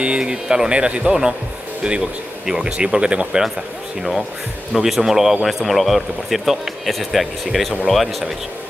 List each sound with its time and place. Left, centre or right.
0.0 s speech: centre
4.7 s speech: centre